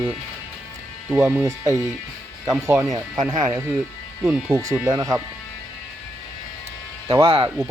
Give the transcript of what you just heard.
ตัวมือไอ้กำคอเนี่ย1,500เนี่ยก็คือรุ่นถูกสุดแล้วนะครับ แต่ว่าอุป